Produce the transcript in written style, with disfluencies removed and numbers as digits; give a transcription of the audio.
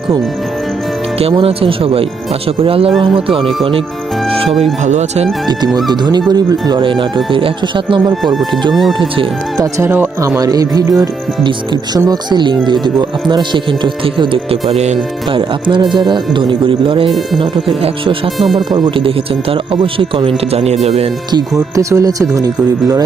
আলাইকুম। কেমন আছেন সবাই? আশা করি আল্লাহর রহমতে অনেক অনেক সবাই ভালো আছেন। ইতিমধ্যে ধনী গরিব লড়াই নাটকের 107 নম্বর পর্বটি জমে উঠেছে। তাছাড়াও আমার এই ভিডিওর ডিসক্রিপশন বক্সে লিঙ্ক দিয়ে দেবো, আপনারা সেখানটা থেকেও দেখতে পারেন। আর আপনারা যারা ধনী গরিব লড়াইয়ের নাটকের 107 নম্বর পর্বটি দেখেছেন তারা অবশ্যই কমেন্টে জানিয়ে যাবেন কি ঘটতে চলেছে ধনী গরিব লড়াই।